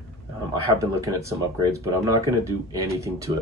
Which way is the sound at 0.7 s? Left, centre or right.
Centre.